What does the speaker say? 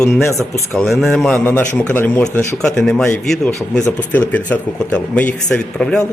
Не запускали. Нема на нашому каналі, можете не шукати, немає відео, щоб ми запустили 50-ку котел. Ми їх все відправляли.